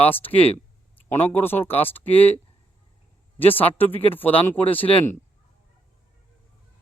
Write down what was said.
কাস্টকে যে সার্টিফিকেট প্রদান করেছিলেন।